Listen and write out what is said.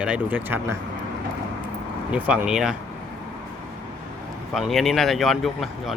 จะได้ดูชัดๆนะ นี่ฝั่งนี้นะ ฝั่งนี้อันนี้น่าจะย้อนยุคนะย้อน